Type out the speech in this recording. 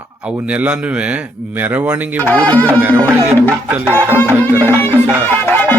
ಅವನ್ನೆಲ್ಲನೂ ಮೆರವಣಿಗೆ, ಊರಿಂದ ಮೆರವಣಿಗೆ ರೂಪದಲ್ಲಿ ಕರ್ಕೊಂಡು ಹೋಗ್ತಾರೆ ಬಹುಶಃ.